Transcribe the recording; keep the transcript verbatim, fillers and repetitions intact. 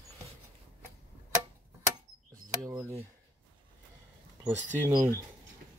Сделали пластину.